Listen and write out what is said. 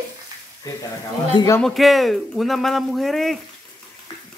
Sí, te la acabaste. Digamos que una mala mujer es.